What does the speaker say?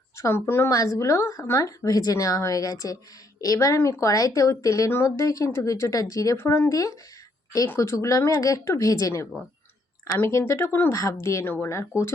সম্পূর্ণ মাছগুলো আমার ভেজে নেওয়া হয়ে গেছে। এবার আমি কড়াইতে ওই তেলের মধ্যেই কিন্তু কিছুটা জিরে ফোড়ন দিয়ে এই কচুগুলো আমি আগে একটু ভেজে নেব। আমি কিন্তু এটা কোনো ভাপ দিয়ে নেবো না। আর কচু।